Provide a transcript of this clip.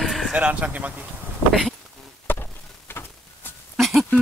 Sit down, Chunky Monkey.